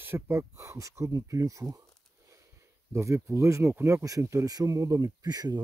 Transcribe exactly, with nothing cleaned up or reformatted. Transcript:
Все пак оскъдното инфо да ви е полезно. Ако някой се интересува, може да ми пише да.